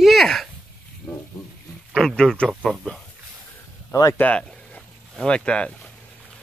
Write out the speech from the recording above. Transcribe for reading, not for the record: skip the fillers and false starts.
Yeah. I like that. I like that.